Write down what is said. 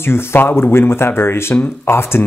You thought would win with that variation often